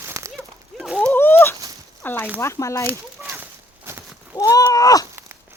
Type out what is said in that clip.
โอ้ อะไรวะ มาอะไร โอ้